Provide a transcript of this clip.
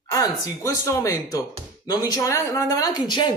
Anzi, in questo momento non vinciamo neanche, non andiamo neanche in Champions.